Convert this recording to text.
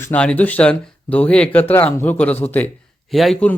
कृष्ण आणि दुष्यंत दोघे एकत्र आंघोळ करत होते. हे ऐकून.